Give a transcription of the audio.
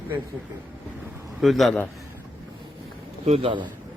তুই দাঁড়া, তুই দাঁড়া।